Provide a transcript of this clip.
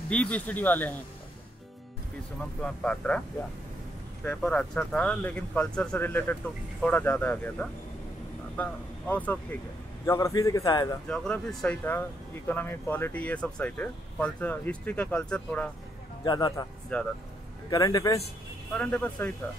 Deep study वाले हैं। P Suman Kumar Patra. Paper अच्छा था, लेकिन कल्चर से रिलेटेड तो थोड़ा ज़्यादा आ गया था, और सब ठीक है। ज्योग्राफी से कैसा आया था? ज्योग्राफी सही था, इकोनॉमी, पॉलिटी ये सब सही थे। कल्चर, हिस्ट्री का कल्चर थोड़ा ज़्यादा था। ज़्यादा था। Current affairs? Current affair सही था।